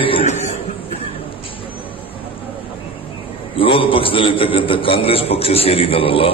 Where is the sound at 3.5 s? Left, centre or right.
Left.